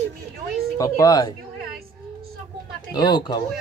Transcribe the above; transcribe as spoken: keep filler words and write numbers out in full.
Papai. Ô, calma.